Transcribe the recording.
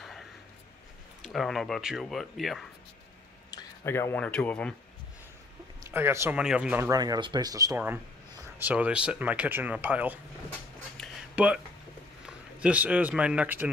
I don't know about you, but yeah. I got one or two of them. I got so many of them that I'm running out of space to store them. So they sit in my kitchen in a pile. But this is my next